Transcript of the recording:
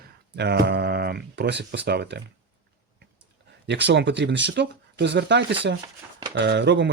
просять поставити. Якщо вам потрібен щиток, то звертайтеся, робимо.